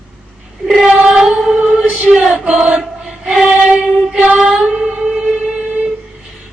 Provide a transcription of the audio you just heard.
เราเชื่อกฎแห่งกรรม